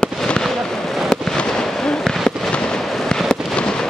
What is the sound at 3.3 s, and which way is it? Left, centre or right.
Fireworks, centre.